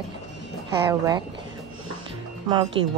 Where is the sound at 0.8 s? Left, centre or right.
Centre.